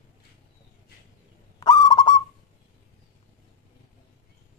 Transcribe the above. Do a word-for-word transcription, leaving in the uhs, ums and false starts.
(no speech)